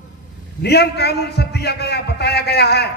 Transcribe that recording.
नियम कानून सब दिया गया, बताया गया है।